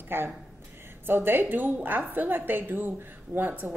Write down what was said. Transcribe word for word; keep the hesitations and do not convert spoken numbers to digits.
Okay. So they do, I feel like they do want to